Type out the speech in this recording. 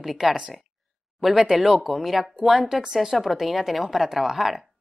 Multiplicarse. Vuélvete loco, mira cuánto exceso de proteína tenemos para trabajar.